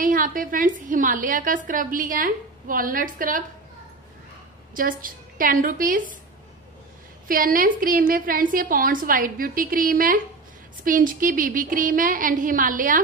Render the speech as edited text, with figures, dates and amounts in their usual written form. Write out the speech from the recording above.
यहाँ पे फ्रेंड्स हिमालय का स्क्रब लिया है, walnut scrub, just 10 rupees. Fairness cream में फ्रेंड्स ये Pond's white beauty cream है, स्पिंज की बीबी क्रीम है एंड हिमालय।